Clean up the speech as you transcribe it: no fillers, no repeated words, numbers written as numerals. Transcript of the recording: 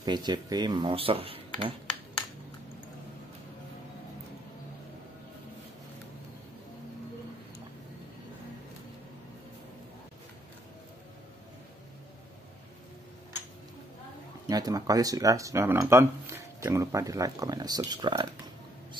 PCP Mauser ya. Ya, terima kasih sudah menonton. Jangan lupa di like, comment, dan subscribe.